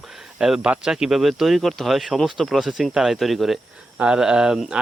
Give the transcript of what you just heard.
বাচ্চা কিভাবে তৈরি করতে হয় সমস্ত প্রসেসিং তারাই তৈরি করে। আর।